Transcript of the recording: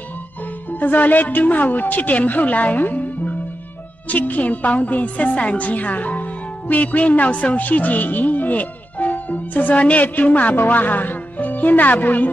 ဇော်ဇော်လဲတူးမကိုချစ်တယ်မဟုတ်လား။ ချစ်ခင်ပေါင်းသင်းဆက်ဆံခြင်းဟာ ကွေကွင်းနောက်ဆုံးရှိကြ၏တဲ့။ ဇော်ဇော်နဲ့တူးမဘဝဟာ ဟင်္သာဘူကြီး။